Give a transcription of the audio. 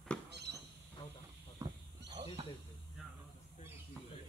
అవుతా? లేదు లేదు లేదు.